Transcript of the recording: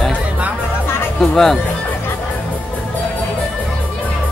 Vâng.